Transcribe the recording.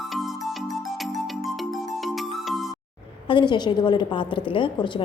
അതിനുശേഷം ഇതുപോലൊരു പാത്രത്തിൽ കുറച്ച്